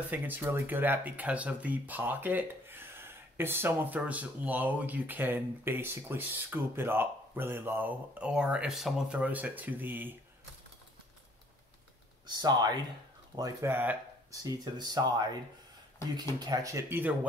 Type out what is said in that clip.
Thing it's really good at because of the pocket. If someone throws it low, you can basically scoop it up really low. Or if someone throws it to the side, like that, see, to the side, you can catch it. Either way.